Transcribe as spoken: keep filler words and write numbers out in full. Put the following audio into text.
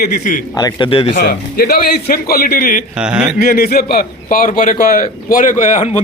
দিছি। আরেকটা দিয়ে দিছেন। হ্যাঁ, এটাও এই সেম কোয়ালিটিরই। হ্যাঁ, হ্যাঁ। নিয়ে নিয়েছে, পা- পাওয়ার পরে কয়, পরে কয়, এখন।